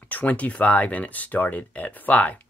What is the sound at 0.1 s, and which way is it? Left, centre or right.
Speech, left.